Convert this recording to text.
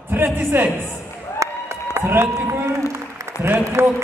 36, 37, 38.